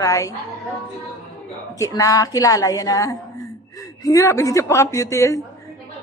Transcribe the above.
Ray. Nakilala yan na. Grabe kita pa ka-beauty.